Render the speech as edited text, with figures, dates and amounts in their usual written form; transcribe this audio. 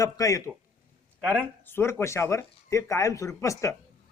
धपका येतो, कारण स्वरकोशावर ते कायमस्वरूपी बसतं.